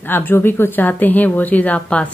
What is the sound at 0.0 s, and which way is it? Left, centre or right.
Speech, left.